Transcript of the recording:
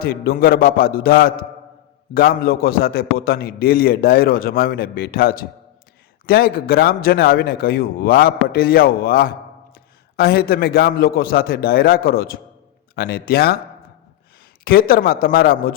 ડુંગર બાપા દુધાત ગામ લોકો સાથે પોતાની ડેલીએ ડાયરો જમાવીને બેઠા છે. ત્યાં એક ગ્રામજને આવીને કહ્યું, વાહ પટેલિયાઓ વાહ, અહીં તમે ગામ લોકો સાથે ડાયરા કરો છો અને ત્યાં ખેતરમાં તમારા.